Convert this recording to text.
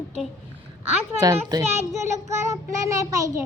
आज मला चालतंय. शाळेत गेलो करपलं नाही पाहिजे.